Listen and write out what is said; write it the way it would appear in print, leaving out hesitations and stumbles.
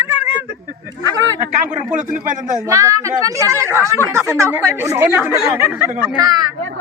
এক কাম করেন, পলিথিন পাই দেন। না। অন্য জন্য খাও, অন্য জন্য খাও। না।